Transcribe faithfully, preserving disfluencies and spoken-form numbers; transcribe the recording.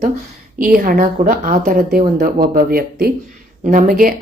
ಈ ಹಣ ಕೂಡ ಆ ಥರದ್ದೇ ಒಂದು ಒಬ್ಬ ವ್ಯಕ್ತಿ ನಮಗೆ.